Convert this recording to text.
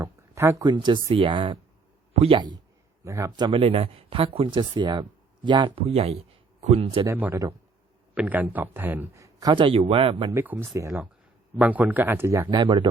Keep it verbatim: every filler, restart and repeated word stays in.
ถ้าคุณจะเสีย ผู้ใหญ่ นะครับจำไว้เลยนะ ถ้าคุณจะเสียญาติผู้ใหญ่ คุณจะได้มรดก เป็นการตอบแทน เข้าใจอยู่ว่ามันไม่คุ้มเสียหรอก บางคนก็อาจจะอยากได้มรดก